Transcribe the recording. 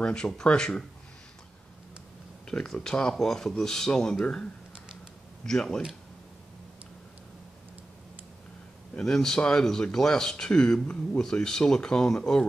Differential pressure. Take the top off of this cylinder gently, and inside is a glass tube with a silicone